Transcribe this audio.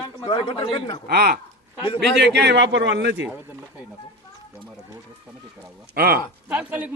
તો આ ગટર કરી નાખો. હા, બીજે ક્યાંય વાપરવાનું નથી. આવેદન લખાઈ નાખો કે અમારે રોડ રસ્તા નથી કરાવવા. હા. તાત્કાલિક.